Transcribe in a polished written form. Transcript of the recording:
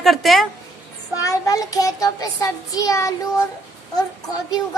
करते हैं? फार्मर खेतों पे सब्जी, आलू और गोभी।